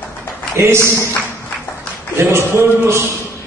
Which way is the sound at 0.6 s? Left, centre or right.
Right.